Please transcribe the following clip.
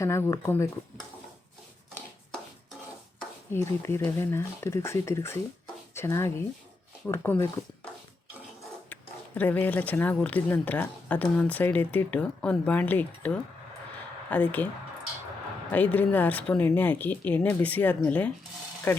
ಚೆನ್ನಾಗಿ ಹುರ್ಕೊಬೇಕು. ಈ ರೀತಿ ರವೆನ ತಿರುಗಿಸಿ ತಿರುಗಿಸಿ ಚೆನ್ನಾಗಿ ಹುರ್ಕೊಬೇಕು. ರವೆ ಎಲ್ಲ ಚೆನ್ನಾಗಿ ಹುರಿದಿದ ನಂತರ ಅದನ್ನು ಒಂದು ಸೈಡ್ ಎತ್ತಿಟ್ಟು, ಒಂದು ಬಾಣಲಿ ಇಟ್ಟು ಅದಕ್ಕೆ 5ರಿಂದ 6 ಸ್ಪೂನ್ ಎಣ್ಣೆ ಹಾಕಿ, ಎಣ್ಣೆ ಬಿಸಿ ಆದಮೇಲೆ.